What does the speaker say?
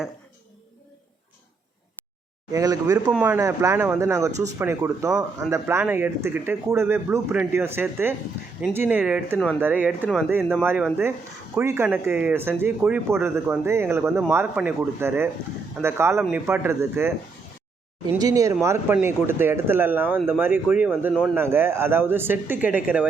எங்களுக்கு விருப்பமான பிளானை வந்து நாங்கள் சூஸ் பண்ணி கொடுத்தோம். அந்த பிளானை எடுத்துக்கிட்டு கூடவே ப்ளூ பிரிண்ட்டையும் சேர்த்து இன்ஜினியர் எடுத்துன்னு வந்தார். எடுத்துன்னு வந்து இந்த மாதிரி வந்து குழி கணக்கு செஞ்சு குழி போடுறதுக்கு வந்து எங்களுக்கு வந்து மார்க் பண்ணி கொடுத்தாரு. அந்த காலம் நிப்பாட்டுறதுக்கு இன்ஜினியர் மார்க் பண்ணி கொடுத்த இடத்துலலாம் இந்த மாதிரி குழி வந்து நோண்டினாங்க. அதாவது செட்டு கிடைக்கிற.